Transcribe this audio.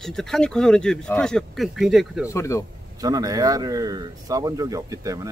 진짜 탄이 커서 그런지 splash가 굉장히 크더라고요. 소리도. 저는 AR을 쏴본 적이 없기 때문에.